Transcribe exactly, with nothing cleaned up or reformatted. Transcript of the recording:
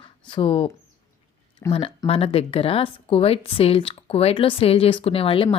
So మన మన దగ్గర కువైట్ సేల్ కువైట్లో సేల్ చేసుకునే వాళ్ళే.